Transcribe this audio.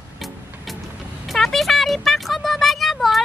Tapi Saripah kok bobanya bolong?